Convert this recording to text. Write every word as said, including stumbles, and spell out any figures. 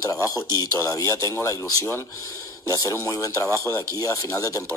Trabajo y todavía tengo la ilusión de hacer un muy buen trabajo de aquí a final de temporada.